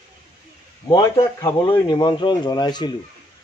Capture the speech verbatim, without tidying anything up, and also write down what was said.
মই তাক খাবলৈ নিমন্ত্ৰণ জনাইছিলোঁ।